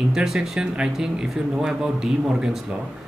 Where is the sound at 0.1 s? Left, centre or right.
Centre.